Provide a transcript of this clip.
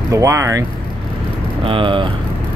The wiring.